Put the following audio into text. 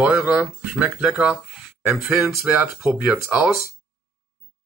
Säure, schmeckt lecker, empfehlenswert, probiert's aus.